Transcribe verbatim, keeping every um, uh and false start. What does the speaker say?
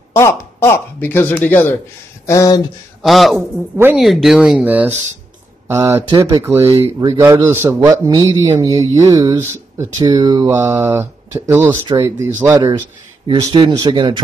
Up, up, because they're together. And uh, when you're doing this, uh, typically, regardless of what medium you use to, uh, to illustrate these letters, your students are gonna try.